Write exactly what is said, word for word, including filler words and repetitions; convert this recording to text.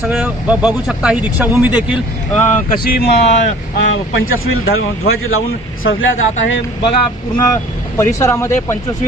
सगळं ब- बघू शकता, ही दीक्षाभूमी देखील अ, कशी म- अ, पंचशील ध- ध्वज लावून सजल्या जात आहे. बघा, पूर्ण परिसरामध्ये पंचशील.